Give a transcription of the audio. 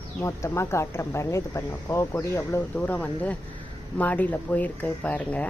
மொத்தமாக காட்டுறேன் பாருங்கள். இது பாருங்கள், கோவக்கொடி எவ்வளோ தூரம் வந்து மாடியில் போயிருக்கு பாருங்கள்.